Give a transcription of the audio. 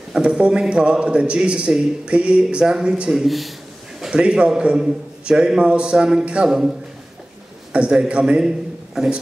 And performing part of their GCSE PE exam routine, please welcome Joe, Miles, Sam and Callum as they come in and explore.